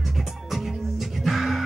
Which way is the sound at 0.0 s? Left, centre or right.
Centre.